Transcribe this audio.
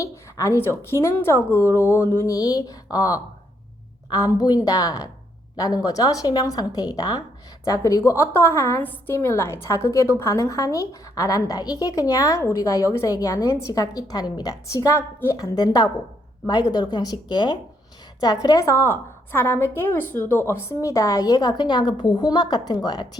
아니죠. 기능적으로 눈이 안 보인다 라는 거죠. 실명 상태이다. 자, 그리고 어떠한 stimuli, 자극에도 반응하니? 안 한다. 이게 그냥 우리가 여기서 얘기하는 지각 이탈입니다. 지각이 안 된다고. 말 그대로 그냥 쉽게. 자, 그래서 사람을 깨울 수도 없습니다. 얘가 그냥 그 보호막 같은 거야.